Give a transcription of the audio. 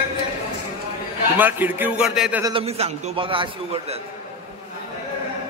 तुम्हाला खिडकी उघडता येत असेल तर मी सांगतो, बघा अशी उघडतात.